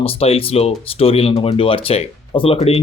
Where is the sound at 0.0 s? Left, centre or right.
Left.